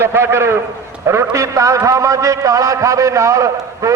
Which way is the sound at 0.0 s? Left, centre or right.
Right.